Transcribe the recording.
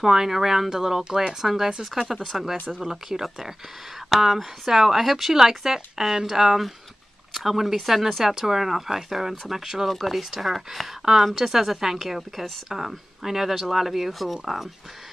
Twine around the little glass sunglasses, because I thought the sunglasses would look cute up there. So I hope she likes it, and I'm going to be sending this out to her, and I'll probably throw in some extra little goodies to her, just as a thank you, because I know there's a lot of you who